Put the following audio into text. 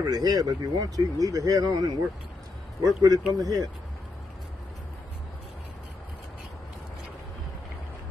The head, but if you want to, you can leave the head on and work with it from the head.